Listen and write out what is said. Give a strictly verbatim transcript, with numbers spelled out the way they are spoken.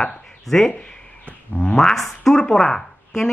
যে মাছটোৰ পৰা কেনে।